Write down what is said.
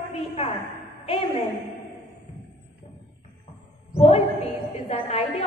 We are. Amen. World peace is an idea.